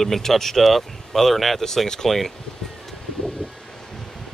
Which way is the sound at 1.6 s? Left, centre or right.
Centre.